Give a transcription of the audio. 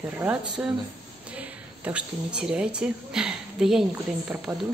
Операцию. Да. Так что не теряйте. Да я и никуда не пропаду.